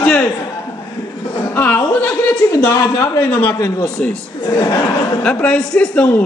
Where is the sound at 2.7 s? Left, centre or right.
Left.